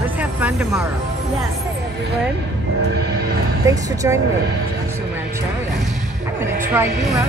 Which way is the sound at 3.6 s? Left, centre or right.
Centre.